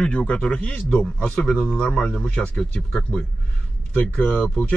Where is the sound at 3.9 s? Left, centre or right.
Left.